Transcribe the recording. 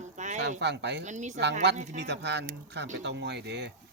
ไป ข้ามฝั่งไป มันมีสะพาน หลังวัดมันจะมีสะพานข้ามไปเตางอยเด้